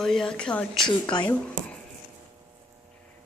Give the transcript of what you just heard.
이렇게 줄까요?